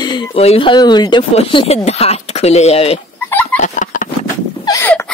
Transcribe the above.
ওইভাবে উল্টে পড়লে দাঁত খুলে যাবে।